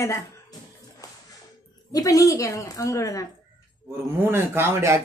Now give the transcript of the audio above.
இப்ப நீங்க கேளுங்க உங்களோட. நான் ஒரு 3 காமெடி.